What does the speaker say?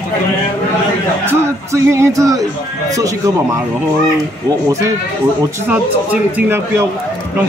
这因为这个社区歌宝嘛，然后我现在我就是要尽量不要让。